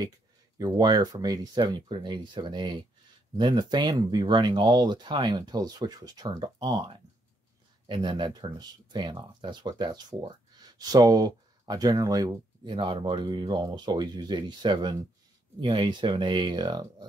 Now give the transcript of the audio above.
Your wire from 87, you put in 87A, and then the fan would be running all the time until the switch was turned on, and then that'd turn the fan off. That's what that's for. So generally in automotive, you almost always use 87, 87A.